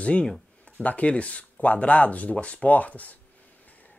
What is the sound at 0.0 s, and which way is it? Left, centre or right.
Speech, left.